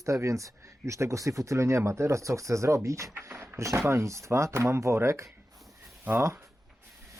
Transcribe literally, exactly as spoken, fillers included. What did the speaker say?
Więc już tego syfu tyle nie ma. Teraz co chcę zrobić, proszę Państwa, to mam worek. O.